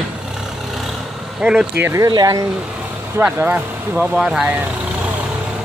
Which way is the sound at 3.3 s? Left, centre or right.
Right.